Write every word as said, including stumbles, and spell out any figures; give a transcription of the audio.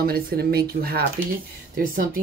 And it's gonna make you happy. There's something.